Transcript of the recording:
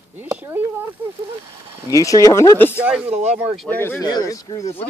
You sure you're not a fisherman? You sure you haven't heard this? Guys with a lot more experience than you that screw this up.